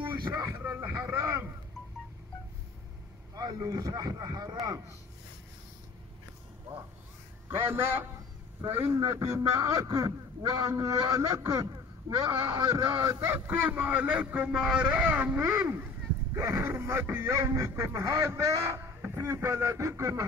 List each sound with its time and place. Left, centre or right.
0.1 s speech: right
0.6 s boat: right
3.3 s speech: right
7.4 s a man's voice: right
13.2 s a man's voice: right
16.3 s speech: right
18.9 s speech: right